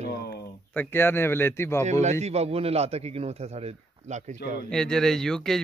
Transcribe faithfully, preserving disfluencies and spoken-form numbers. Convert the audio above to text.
तो क्या ने वलेती बाबू भी। वलायती बाबू ने लाता कि गिनो था साढ़े इलाके च क्या। ये जेह्ड़े यूके।